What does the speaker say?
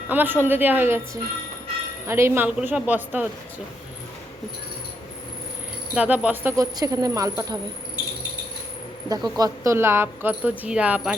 আমার সন্ধে দেওয়া হয়ে গেছে, আর এই মালগুলো সব বস্তা হচ্ছে। দাদা বস্তা করছে, এখানে মাল পাঠাবে। দেখো কত লাভ, কত জিরাফ। আর।